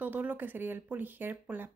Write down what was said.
Todo lo que sería el poligel por la